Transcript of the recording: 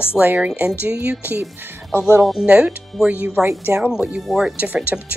Layering, and do you keep a little note where you write down what you wore at different temperatures?